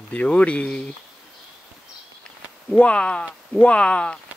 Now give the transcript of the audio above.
Beauty. Wow. Wow.